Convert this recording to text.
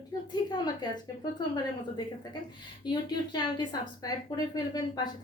YouTube থেকে আমাকে আজকে প্রথমবারের মতো দেখে থাকেন, ইউটিউব চ্যানেলটি সাবস্ক্রাইব করে ফেলবেন, পাশে।